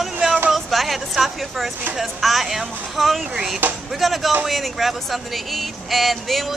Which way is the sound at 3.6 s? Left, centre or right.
Right.